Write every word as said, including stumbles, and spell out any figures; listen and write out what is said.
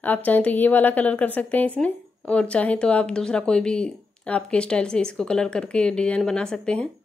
आप चाहें तो ये वाला कलर कर सकते हैं इसमें, और चाहें तो आप दूसरा कोई भी आपके स्टाइल से इसको कलर करके डिज़ाइन बना सकते हैं।